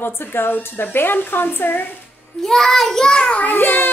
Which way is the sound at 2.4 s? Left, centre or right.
Centre.